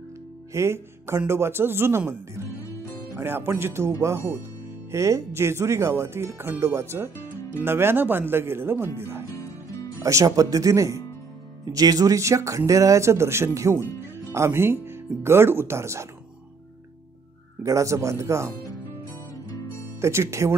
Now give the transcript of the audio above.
हे खंडोबाचं जुनं मंदिर आणि आपण जिथं उभा आहोत हे जेजुरी गावातील खंडोबाचं नव्यानं बांधलं गेलेलं मंदिर आहे. अशा पद्धतीने जेजुरीच्या खंडेरायाचं दर्शन घेऊन आम्ही गड उतार झालो. गडाचं बांधकाम, त्याची ठेवण.